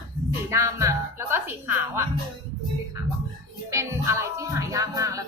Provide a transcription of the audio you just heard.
สีดำอ่ะ แล้วก็สีขาวอ่ะ สีขาวอ่ะ เป็นอะไรที่หายากมากแล้ว